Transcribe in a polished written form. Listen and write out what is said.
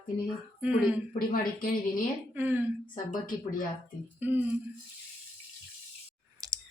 ಹಾಕ್ತೀನಿ. ಪುಡಿ ಪುಡಿ ಮಾಡಿ ಇಕ್ಕೊಂಡಿದ್ದೀನಿ. ಸಬ್ಬಕ್ಕಿ ಪುಡಿ ಹಾಕ್ತೀನಿ.